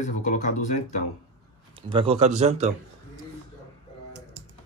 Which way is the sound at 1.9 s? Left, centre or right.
Right.